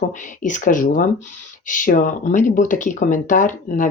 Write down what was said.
І скажу вам, що у мене був такий коментар на